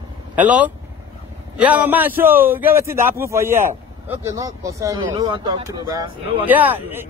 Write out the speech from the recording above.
Hello? Yeah, mama, show get wetin dey happen for here. Okay, not concern us. You no wan talk true, ba? You no wan Yeah.